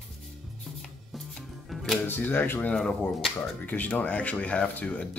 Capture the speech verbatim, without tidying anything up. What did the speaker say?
Because he's actually not a horrible card, because you don't actually have to.